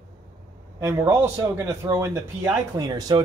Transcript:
And we're also going to throw in the PI cleaner. So